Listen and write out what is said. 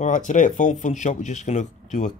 Alright, today at Phone Fun Shop we're just going to do a